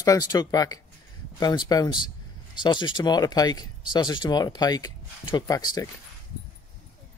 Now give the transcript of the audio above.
Bounce, tuck back, bounce, bounce, sausage, tomato, pike, sausage, tomato, pike, tuck back stick.